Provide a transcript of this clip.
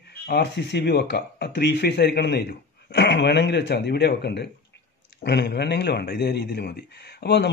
RCCB വെക്കാം. ആ 3 face ആയിരിക്കണം എന്നേ ഉള്ളൂ. വേണമെങ്കിൽ വെച്ചാൽ മതി. ഇവിടെ വെക്കണ്ട്, വേണമെങ്കിൽ വേണ്ട, ഇതേ രീതിയിൽ മതി. അപ്പോൾ.